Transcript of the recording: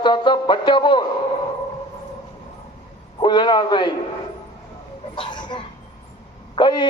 बट्ट्याबोळ होऊ देणार नाही. काही.